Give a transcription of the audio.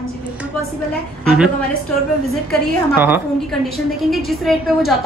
जी बिल्कुल पॉसिबल है। आप लोग हमारे स्टोर पे विजिट करिए, हम आपको फोन की कंडीशन देखेंगे, जिस रेट पे वो जाता।